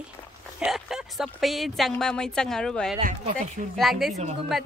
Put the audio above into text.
सबै च्याङ्बा मैचाङहरू भएर हामी चाहिँ लाग्दैछौँ गुम्बा।